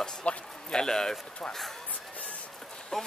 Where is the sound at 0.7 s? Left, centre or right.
Left.